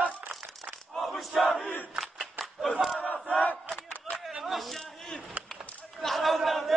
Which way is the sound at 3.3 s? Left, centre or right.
Left.